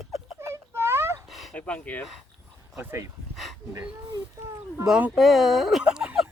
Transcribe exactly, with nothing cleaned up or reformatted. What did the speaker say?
Ay, bunker? O safe? Hindi. Bunker.